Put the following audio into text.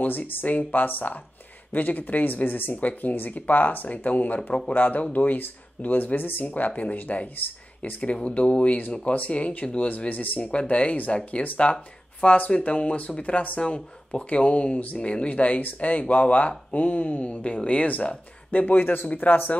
11 sem passar. Veja que 3 vezes 5 é 15 que passa, então o número procurado é o 2. 2 vezes 5 é apenas 10. Escrevo 2 no quociente, 2 vezes 5 é 10, aqui está. Faço então uma subtração, porque 11 menos 10 é igual a 1, beleza? Depois da subtração,